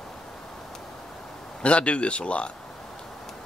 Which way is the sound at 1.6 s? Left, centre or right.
Left.